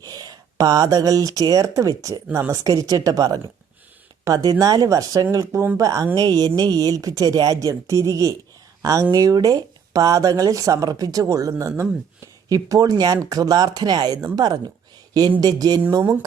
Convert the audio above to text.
പാദങ്ങളിൽ ചേർത്ത് വെച്ച് നമസ്കരിച്ചിട്ട് പറഞ്ഞു, 14 വർഷങ്ങൾക്ക് മുമ്പ് അങ്ങ് എന്നെ ഏൽപ്പിച്ച രാജ്യം തിരികെ അങ്ങയുടെ പാദങ്ങളിൽ സമർപ്പിച്ചു കൊള്ളുന്നെന്നും ഇപ്പോൾ ഞാൻ കൃതാർത്ഥനായെന്നും പറഞ്ഞു. എന്റെ ജന്മവും